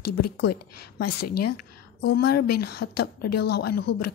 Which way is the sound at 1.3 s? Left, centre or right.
Left.